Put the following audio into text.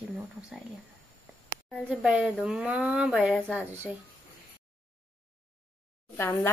उठाउँछ अहिले। अहिले चाहिँ बाहिर धुम्म भइरहेछ, आज चाहिँ घाम।